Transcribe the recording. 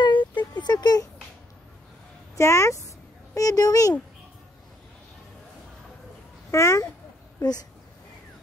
It's okay. Jazz, what are you doing? Huh?